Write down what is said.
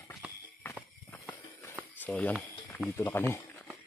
So yan, dito na kami.